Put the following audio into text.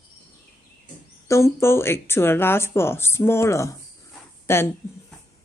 Don't bowl it to a large ball, smaller than.